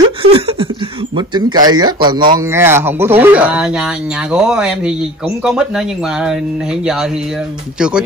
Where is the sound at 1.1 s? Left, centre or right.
Centre.